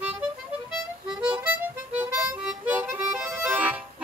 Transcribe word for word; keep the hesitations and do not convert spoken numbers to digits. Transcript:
(no speech)